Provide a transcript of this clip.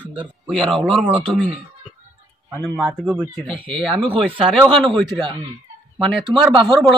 সুন্দর। ওই আর হকলর বড় তুমি নি? মানে মাতগু বুঝছি না। হে, আমি কই, স্যারে ওখানো কইতরা। মানে তোমার বাপর বড়।